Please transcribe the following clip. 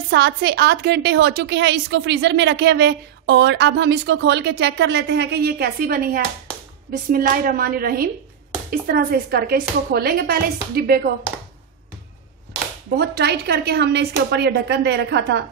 7 से 8 घंटे हो चुके हैं इसको फ्रीज़र में रखे हुए और अब हम इसको खोल के चेक कर लेते हैं कि ये कैसी बनी है। बिस्मिल्लाहिर्रहमानिर्रहीम। इस तरह से इस करके इसको खोलेंगे। पहले इस डिब्बे को बहुत टाइट करके हमने इसके ऊपर ये ढक्कन दे रखा था।